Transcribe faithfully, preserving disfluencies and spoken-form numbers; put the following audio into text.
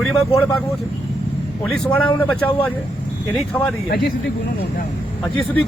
ગોળીમાં ગોળ ભાગવો છે, પોલીસવાળાઓને બચાવવા છે, એ નહીં થવા દઈએ. હજી સુધી ગુનો નોંધાયો? હજી સુધી.